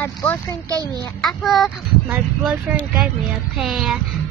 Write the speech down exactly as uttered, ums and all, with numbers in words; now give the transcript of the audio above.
My boyfriend gave me an apple. My boyfriend gave me a pear.